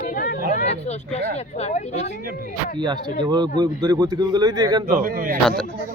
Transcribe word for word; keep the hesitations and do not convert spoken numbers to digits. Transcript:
একশো অষ্টআশি, একশো আটত্রিশ। কি আসছে? দড়ি গতি কমে গেল এখান তো। সাত।